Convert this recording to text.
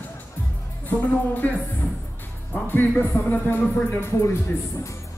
So I know best. I'm being best, I'm gonna tell my friend them foolishness.